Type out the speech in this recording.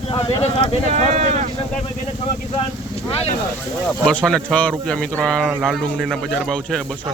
આ 2 ને 6, 2 ને 6 રૂપિયામાં કિસાન કાંઈ ભાઈ, 2 ને 6માં કિસાન. 206 રૂપિયા મિત્રો આ લાલ ડુંગળીના બજાર ભાવ છે. 200.